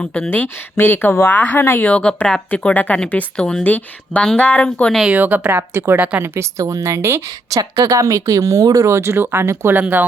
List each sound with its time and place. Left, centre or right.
0.0 s speech: centre
0.3 s speech: left; by 3.6 s centre
3.6 s speech: left
5.0 s a woman's voice: right
5.7 s speech: right
6.0 s a woman's voice: right
6.2 s speech: right
7.5 s speech: right